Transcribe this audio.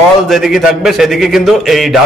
যেদিকে থাকবে সেদিকে কিন্তু এই।